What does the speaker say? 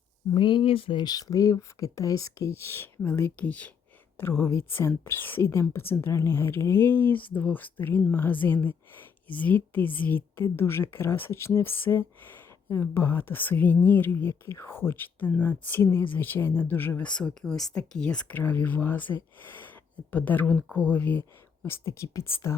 Ми зайшли в китайський великий торговий центр. Ідемо по центральній галереї, з двох сторін магазини. І звідти, і звідти. Дуже красочне все. Багато сувенірів, яких хочете. На ціни, звичайно, дуже високі. Ось такі яскраві вази, подарункові, ось такі підставки.